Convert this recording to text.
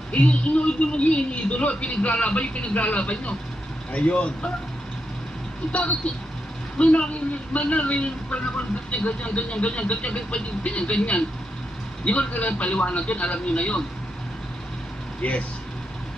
Iniidolo nyo, iniidolo, pinaglalaban nyo, pinaglalaban nyo. Ayun. Bakit may naririnig pa rin ako ng ganyan, ganyan, ganyan, ganyan, ganyan, ganyan, ganyan, ganyan. Hindi ko na kailangan paliwanag yun, alam nyo na yun. Yes.